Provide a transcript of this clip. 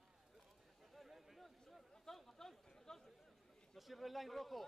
No cierre el line rojo.